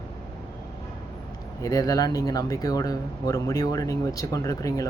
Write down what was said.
எது எதெல்லாம் நீங்கள் நம்பிக்கையோடு ஒரு முடிவோடு நீங்கள் வச்சு கொண்டிருக்கிறீங்களோ.